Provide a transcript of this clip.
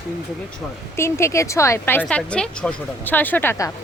3 থেকে 6। 3 থেকে 6। প্রাইস থাকছে 600 টাকা। 600 টাকা।